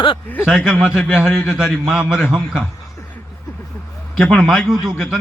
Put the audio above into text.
Cycle માથે બેહારી તો તારી માં મરે હમખા. કે પણ માગ્યું તું કે તને.